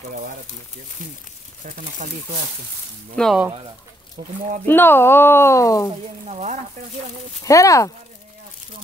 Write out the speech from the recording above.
Con la vara, ¿no es cierto? ¿Crees que no está listo esto? No. No. Jera.